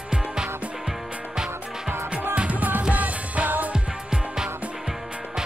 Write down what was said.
Come on, come on, let's go.